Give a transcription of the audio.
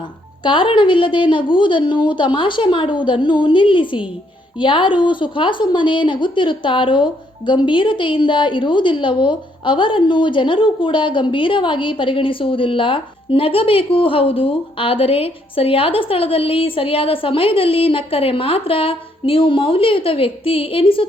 ಕಾರಣವಿಲ್ಲದೆ ನಗುವುದನ್ನು, ತಮಾಷೆ ಮಾಡುವುದನ್ನು ನಿಲ್ಲಿಸಿ. ಯಾರು ಸುಖಾಸುಮ್ಮನೆ ನಗುತ್ತಿರುತ್ತಾರೋ, ಗಂಭೀರತೆಯಿಂದ ಇರುವುದಿಲ್ಲವೋ ಅವರನ್ನು ಜನರು ಕೂಡ ಗಂಭೀರವಾಗಿ ಪರಿಗಣಿಸುವುದಿಲ್ಲ. ನಗಬೇಕು ಹೌದು, ಆದರೆ ಸರಿಯಾದ ಸ್ಥಳದಲ್ಲಿ ಸರಿಯಾದ ಸಮಯದಲ್ಲಿ ನಕ್ಕರೆ ಮಾತ್ರ ನೀವು ಮೌಲ್ಯಯುತ ವ್ಯಕ್ತಿ ಎನಿಸುತ್ತೀರಿ.